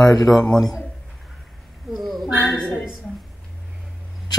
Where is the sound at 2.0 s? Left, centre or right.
Centre.